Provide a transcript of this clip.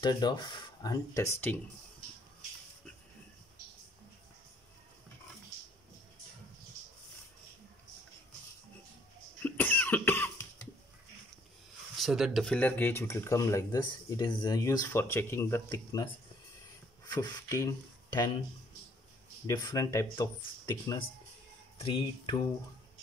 Method of and testing. So that the feeler gauge will come like this. It is used for checking the thickness, 15, 10, different types of thickness, 3, 2.